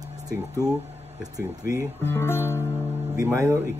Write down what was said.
String 2, string 3, D minor y